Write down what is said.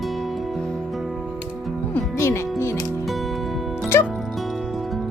นี่แน่นี่แน่ จุ๊บ